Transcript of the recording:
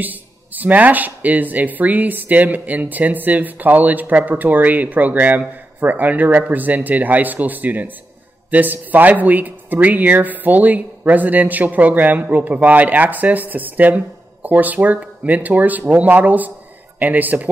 SMASH is a free STEM intensive college preparatory program for underrepresented high school students. This 5-week, 3-year, fully residential program will provide access to STEM coursework, mentors, role models, and a support.